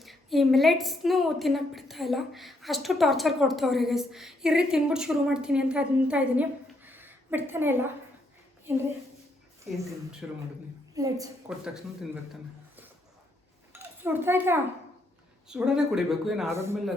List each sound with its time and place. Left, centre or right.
0.0 s a woman's voice: centre
9.6 s a woman's voice: centre
13.7 s a woman's voice: centre